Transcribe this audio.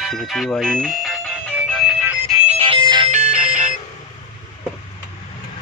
बची आवाज़ नहीं।